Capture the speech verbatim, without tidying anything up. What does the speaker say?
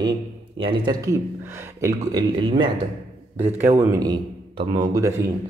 إيه؟ يعني تركيب. المعدة بتتكون من إيه؟ طب موجودة فين؟